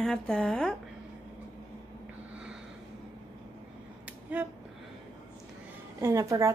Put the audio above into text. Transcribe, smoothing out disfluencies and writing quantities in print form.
Have that. Yep. And I forgot